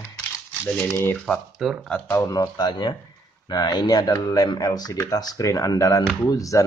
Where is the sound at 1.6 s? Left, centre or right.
Centre.